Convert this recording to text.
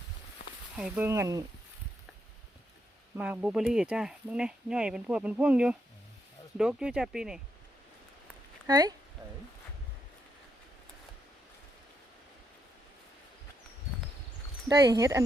ให้เบิ่งอันหมากบลูเบอร์รี่จ้าเบิ่งแน่ย่อยเป็นพวงเป็นพวงอยู่ ดกอยู่จ้าปีนี้ ไห้ Hej. ได้เห็ดอัน